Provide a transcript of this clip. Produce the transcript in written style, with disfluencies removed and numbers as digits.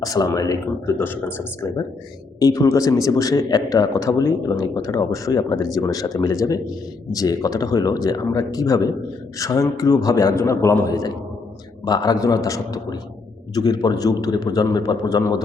আসসালামু আলাইকুম প্রিয় দর্শক এবং সাবস্ক্রাইবার। এই ফুল গাছের নিচে বসে একটা কথা বলি এবং এই কথাটা অবশ্যই আপনাদের জীবনের সাথে মিলে যাবে। যে কথাটা হইল যে আমরা কিভাবে স্বয়ংক্রিয়ভাবে আরেকজনের গোলাম হয়ে যাই বা আরেকজনের দাসত্ব করি যুগের পর যুগ ধরে, প্রজন্মের পর প্রজন্ম।